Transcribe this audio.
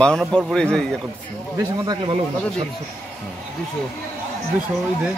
বানানোর পর পরে এই যে ইয়ে করতেছে। বেশি মনে রাখলে ভালো হবে। 200 ঈদে।